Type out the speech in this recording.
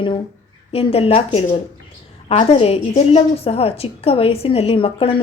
ಎಂದೆಲ್ಲ ಕೇಳುವರು. ಆದರೆ ಇದೆಲ್ಲವೂ ಸಹ ಚಿಕ್ಕ ವಯಸ್ಸಿನಲ್ಲಿ ಮಕ್ಕಳನ್ನು.